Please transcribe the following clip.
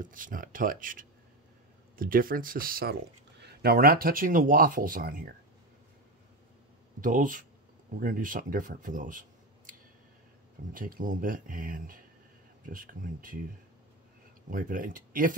It's not touched. The difference is subtle. Now, we're not touching the waffles on here. Those, we're going to do something different for those. I'm going to take a little bit and I'm just going to wipe it out. If